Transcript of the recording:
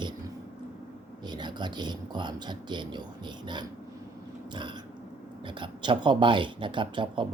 เห็น นี่นะก็จะเห็นความชัดเจนอยู่นี่นะ นะครับเฉพาะใบนะครับเฉพาะ